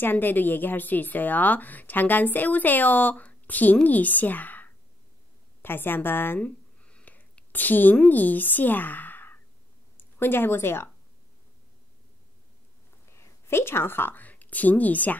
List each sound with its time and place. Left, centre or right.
0.0 s a woman's voice: left
6.8 s a sound: centre
8.1 s speech: left
13.0 s a woman's voice: left